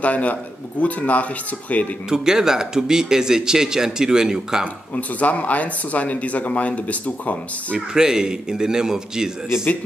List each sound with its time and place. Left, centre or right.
0.0 s speech: left
2.0 s speech: centre
4.9 s speech: left
7.9 s speech: centre